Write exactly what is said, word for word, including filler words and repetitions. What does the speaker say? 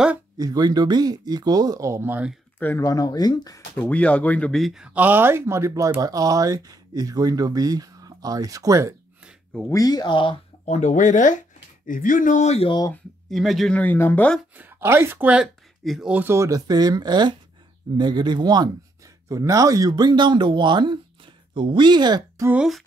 Is going to be equal, oh, my pen run out ink. So we are going to be I multiplied by I is going to be I squared. So we are on the way there. If you know your imaginary number, I squared is also the same as negative one. So now you bring down the one. So we have proved.